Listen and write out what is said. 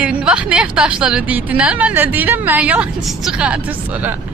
Bax, neft daşları deyir. Mən də deyirəm, mən yalancı çıxardır sonra.